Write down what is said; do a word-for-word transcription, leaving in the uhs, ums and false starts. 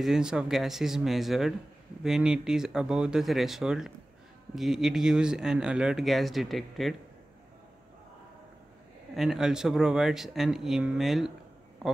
Presence of gas is measured. When it is above the threshold, it gives an alert, gas detected, and also provides an email.